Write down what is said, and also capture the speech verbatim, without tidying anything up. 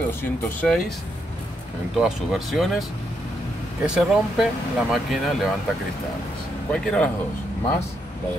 doscientos seis en todas sus versiones, que se rompe, la máquina levanta cristales. Cualquiera de las dos, más la de